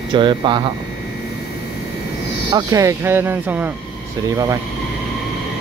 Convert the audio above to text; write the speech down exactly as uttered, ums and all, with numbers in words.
九月八号。OK，开单冲浪，实力，拜拜。